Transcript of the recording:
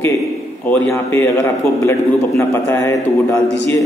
Okay, और यहाँ पे अगर आपको ब्लड ग्रुप अपना पता है तो वो डाल दीजिए।